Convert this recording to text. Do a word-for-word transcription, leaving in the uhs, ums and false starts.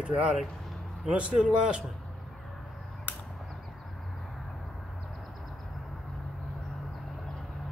Patriotic. And let's do the last one.